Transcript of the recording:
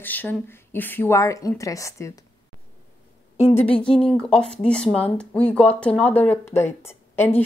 If you are interested. In the beginning of this month, we got another update, and